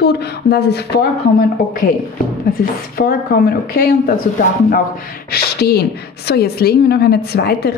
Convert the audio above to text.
Tut und das ist vollkommen okay. Das ist vollkommen okay und dazu darf man auch stehen. So, jetzt legen wir noch eine zweite